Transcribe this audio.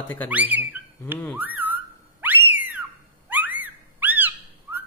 बातें करनी है।